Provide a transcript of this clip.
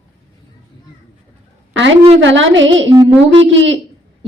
And అలానే ఈ మూవీకి.